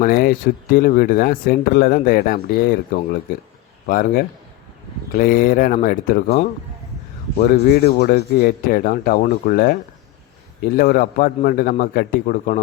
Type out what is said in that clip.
மனையை சுற்றிலும் வீடு தான். சென்டரில் தான் இந்த இடம் அப்படியே இருக்குது உங்களுக்கு. பாருங்கள், கிளியராக நம்ம எடுத்திருக்கோம். ஒரு வீடு போடுறதுக்கு ஏற்ற இடம் டவுனுக்குள்ளே. இல்லை ஒரு அப்பார்ட்மெண்ட்டு நம்ம கட்டி கொடுக்கணும்.